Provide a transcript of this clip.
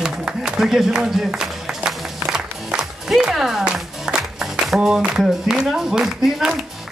Perché se non ci... Tina! Und Tina, wo ist Tina?